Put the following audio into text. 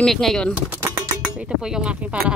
Ngayon. So ito po yung aking paraan.